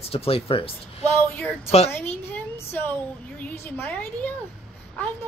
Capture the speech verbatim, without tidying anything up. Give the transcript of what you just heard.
To play first. Well, you're But- timing him, so you're using my idea? I have no